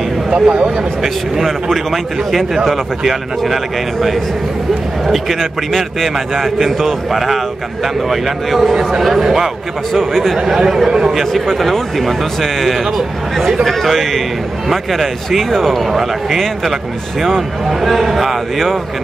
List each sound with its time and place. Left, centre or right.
0.3 s speech: right
1.0 s a man's voice: centre
1.7 s a man's voice: centre
5.0 s a man's voice: centre
9.9 s speech: centre
10.4 s a man's voice: centre
11.1 s a man's voice: centre
17.8 s a man's voice: centre